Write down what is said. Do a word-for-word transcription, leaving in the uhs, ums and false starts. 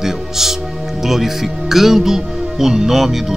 Deus, glorificando o nome do